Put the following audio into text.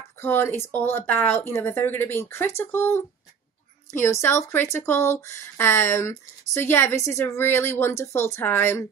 Capricorn is all about, you know, they're very good at being critical, you know, self-critical. So yeah, this is a really wonderful time.